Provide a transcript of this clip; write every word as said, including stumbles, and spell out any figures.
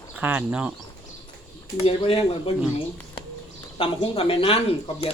ข้านเนาะ เมียบ่แห้งเลยบ่หิวตำบักหุ่งตำแม่นั่นกับเบียร์